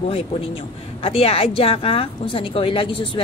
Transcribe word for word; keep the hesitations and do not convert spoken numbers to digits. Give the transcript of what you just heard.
Buhay po ninyo. At iaadya ka kung saan ikaw ay lagi suswerte.